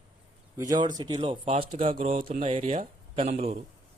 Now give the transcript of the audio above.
విజయవాడ సిటీలో ఫాస్ట్గా గ్రో అవుతున్న ఏరియా పెనమలూరు.